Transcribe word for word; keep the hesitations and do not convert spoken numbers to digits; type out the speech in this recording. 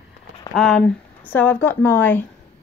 Um, so I've got my